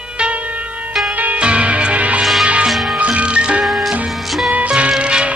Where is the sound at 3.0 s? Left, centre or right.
Right.